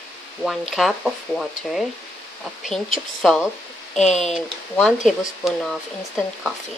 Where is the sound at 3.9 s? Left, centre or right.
Left.